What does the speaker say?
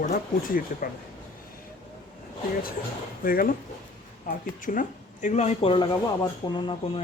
গোড়া পচে যেতে পারে। ঠিক আছে, হয়ে গেল, আর কিচ্ছু না। এগুলো আমি পরে লাগাবো আবার কোনো না কোনো।